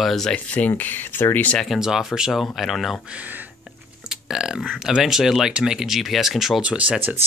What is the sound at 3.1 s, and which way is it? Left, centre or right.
Speech, right.